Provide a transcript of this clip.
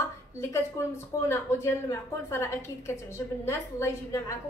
اللي كتكون متقونه وديال المعقول فراه أكيد كتعجب الناس. الله يجيبنا معكم.